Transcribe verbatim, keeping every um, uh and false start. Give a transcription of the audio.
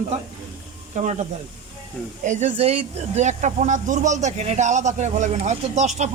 ক্যামেরাটা ধরেন। এই যে যেই দু একটা পোনা দুর্বল দেখেন, এটা আলাদা করে ফেলাবেন, হয়তো দশটা।